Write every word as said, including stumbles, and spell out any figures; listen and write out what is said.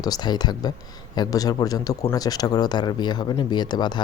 স্থায়ী থাকবে। এক বছর পর্যন্ত কোনো চেষ্টা করেও তার বিয়ে হবে না, বিয়েতে বাধা।